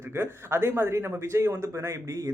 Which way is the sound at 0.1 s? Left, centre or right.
Right.